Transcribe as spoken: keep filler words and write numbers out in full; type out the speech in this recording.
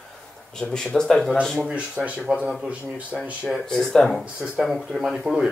Żeby się dostać do naszych Znaczy mówisz w sensie władza nad ludźmi, w sensie systemu. Systemu, który manipuluje.